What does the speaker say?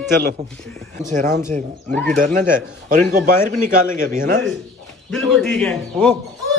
चलो आराम से, आराम से, मुर्गी डर ना जाए। और इनको बाहर भी निकालेंगे अभी, है ना? बिल्कुल ठीक है। वो।